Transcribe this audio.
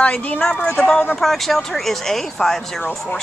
ID number at the Baldwin Park Shelter is A5046.